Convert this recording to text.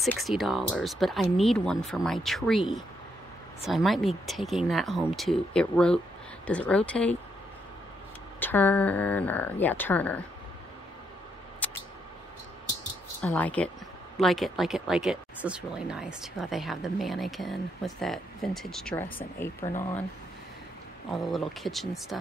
$60, but I need one for my tree. So I might be taking that home too. Does it rotate? Turner. Yeah, Turner. I like it. Like it, like it, like it. This is really nice too, how they have the mannequin with that vintage dress and apron on. All the little kitchen stuff.